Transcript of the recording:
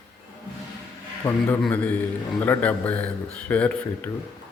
1975 square feet.